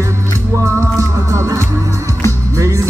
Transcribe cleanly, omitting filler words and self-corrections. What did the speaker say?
피와 같이 매일.